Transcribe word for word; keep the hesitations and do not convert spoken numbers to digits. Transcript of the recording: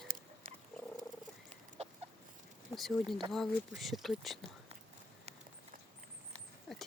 Ну, сьогодні два випущу точно. А ті.